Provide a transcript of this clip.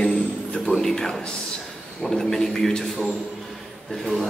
In the Bundi Palace, one of the many beautiful little